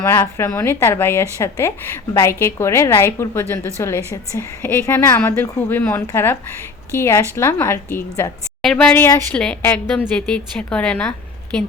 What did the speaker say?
আমার আফরামণি তার ভাইয়ার সাথে বাইকে করে রায়পুর পর্যন্ত চলে এসেছে। এখানে আমাদের খুবই মন খারাপ, কি আসলাম আর কি যাচ্ছি। এর বাড়ি আসলে একদম যেতে ইচ্ছা করে না, কিন্তু।